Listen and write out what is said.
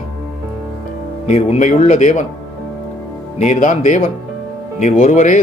நீர் உண்மையுள்ள தேவன், நீர்தான் தேவன், நீர் ஒருவரே.